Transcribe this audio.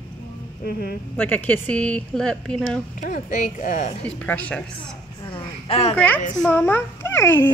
Mm-hmm. Like a kissy lip, you know? I'm trying to think. She's precious. Congrats, Mama. There it